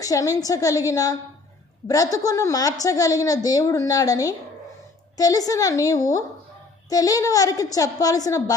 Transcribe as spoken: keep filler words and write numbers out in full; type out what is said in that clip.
క్షమించగలిగిన, బ్రతుకును మార్చగలిగిన దేవుడున్నాడని తెలిసిన నీవు తెలియని వారికి చెప్పాల్సిన.